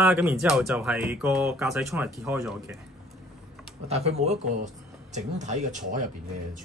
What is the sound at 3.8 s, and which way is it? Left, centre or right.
Speech, centre.